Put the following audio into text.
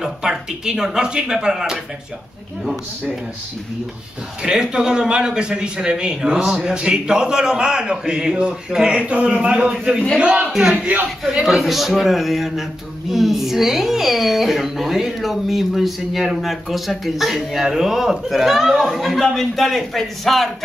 Los partiquinos no sirve para la reflexión. No seas idiota. ¿Crees todo lo malo que se dice de mí, no? No seas idiota. Sí, todo lo malo crees. Idiota. ¿Crees todo lo malo que se dice? ¡Idiota, idiota! Profesora de anatomía. Sí. Pero no es lo mismo enseñar una cosa que enseñar otra. Lo fundamental es pensar.